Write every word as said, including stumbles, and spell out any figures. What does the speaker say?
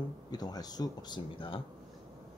이동할 수 없습니다.